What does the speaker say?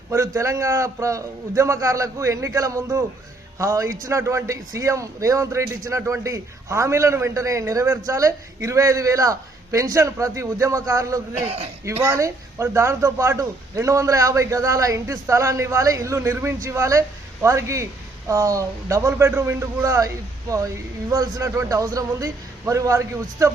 మరియు తెలంగాణ ఉద్యమకారులకు ఎన్నికల ముందు ఇచ్చినటువంటి సీఎం రేవంత్ రెడ్డి ఇచ్చినటువంటి హామీలను వెంటనే నెరవేర్చాలి. 25,000 పెన్షన్ ప్రతి ఉద్యమకారులకు ఇవ్వాలి. మరి దానితో పాటు 250 గజాల ఇంటి స్థలాన్ని ఇవ్వాలి, ఇల్లు నిర్మించి ఇవ్వాలి. వారికి డబుల్ బెడ్రూమ్ ఇంటి కూడా ఇవ్వాల్సినటువంటి అవసరం ఉంది. మరి వారికి ఉచిత.